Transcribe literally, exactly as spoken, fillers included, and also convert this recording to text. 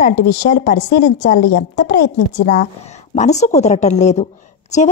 లాంటి విషయాలు పరిశీలించాలని ఎంత ప్రయత్నించినా మనసు కుదరటం లేదు. చివరి.